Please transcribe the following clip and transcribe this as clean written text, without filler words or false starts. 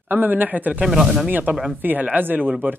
اما من ناحية الكاميرا الامامية طبعا فيها العزل.